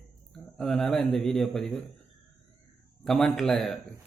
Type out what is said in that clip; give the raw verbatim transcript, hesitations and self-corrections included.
அதனால் இந்த வீடியோ பதிவு கமெண்ட்டில்.